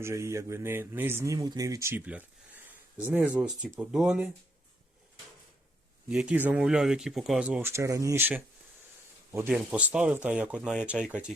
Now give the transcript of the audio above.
Вже її якби не знімуть, не відчіплять. Знизу ось ці поддони, які замовляв, які показував ще раніше. Один поставив, та як одна ячейка тільки.